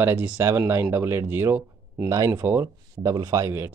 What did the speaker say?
है जी 7988094558।